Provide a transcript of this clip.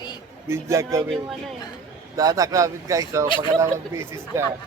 Binyag kami. Yung ano eh. Daanak namin guys, so pangalawang beses na.